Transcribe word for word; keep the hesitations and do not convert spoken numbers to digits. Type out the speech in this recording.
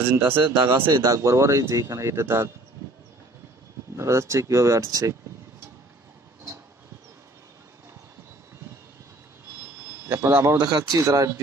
আছে, দাগ আছে, দাগ বরাবর এই যে এখানে এটা দাগ দেখা যাচ্ছে কিভাবে আসছে। আপনারা আবারও দেখাচ্ছি, যারা।